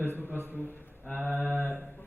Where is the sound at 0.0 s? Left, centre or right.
Right.